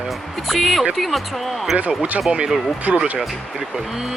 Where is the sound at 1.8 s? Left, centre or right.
Right.